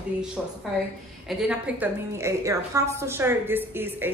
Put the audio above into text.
These shorts, okay? And then I picked up me a Aeropostale shirt. This is a